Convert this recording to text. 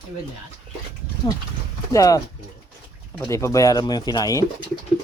Da. Dapat ipabayaran mo yung kinain.